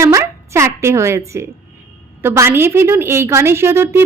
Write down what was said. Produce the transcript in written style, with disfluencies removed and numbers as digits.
আমার 4টে হয়েছে। তো বানিয়ে ফেলুন এই গণেশ চতুর্থী।